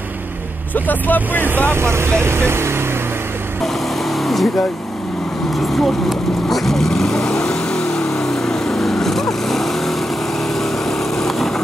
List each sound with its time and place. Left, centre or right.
0.7 s speech: left
1.7 s speech: right
3.6 s vehicle: centre
5.7 s vehicle: centre